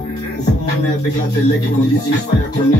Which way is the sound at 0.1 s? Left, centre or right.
Left.